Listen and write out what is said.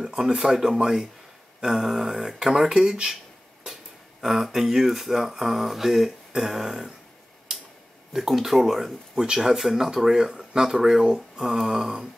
On the side of my camera cage and use the controller, which has a NATO rail.